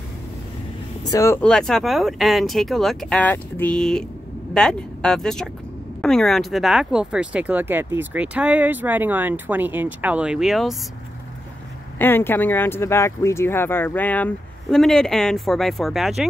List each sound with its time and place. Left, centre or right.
1.0 s speech: centre
12.0 s speech: centre